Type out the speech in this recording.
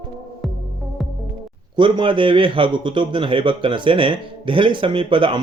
ಕೂರ್ಮಾದೇವಿ ಹಾಗೂ ಕುತುಬುದ್ದೀನ್ ಐಬಕ್ಕನ ಸೇನೆ ದೆಹಲಿ ಸಮೀಪದ.